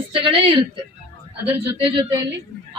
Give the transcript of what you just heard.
ಸಂಸ್ಥೆಗಳೇ ಇರುತ್ತೆ. ಅದರ ಜೊತೆ ಜೊತೆಯಲ್ಲಿ.